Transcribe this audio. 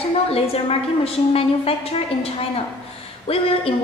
Laser marking machine manufacturer in China. We will.